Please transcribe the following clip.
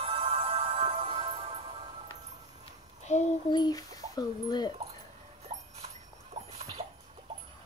Holy flip.